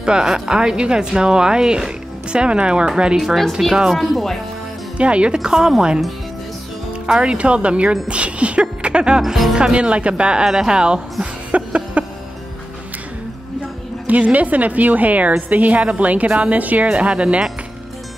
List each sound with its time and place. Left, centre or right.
0.0 s speech: centre
3.6 s speech: centre
3.9 s speech: centre
4.9 s speech: right
5.5 s speech: centre
7.1 s speech: right
9.2 s speech: centre
9.6 s speech: right
11.5 s a sound: right
14.0 s a woman's voice: right